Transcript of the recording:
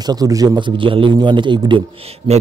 Chaque jour du jouer match bi jeex, léegi ñëwaat na ci ay guddeem mais.